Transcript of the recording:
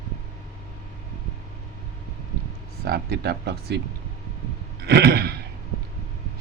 3ติดดับหลักสิบ